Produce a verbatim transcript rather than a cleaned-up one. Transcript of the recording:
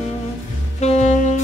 (no speech)